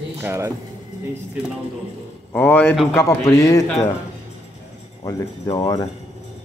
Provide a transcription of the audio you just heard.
Caralho. Tem estilão do Ó, é do Capa Preta. Olha que da hora.